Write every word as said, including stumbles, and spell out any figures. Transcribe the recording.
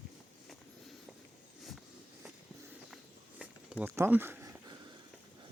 Платан.